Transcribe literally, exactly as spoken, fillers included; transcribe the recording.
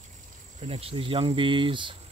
Right next to these young bees.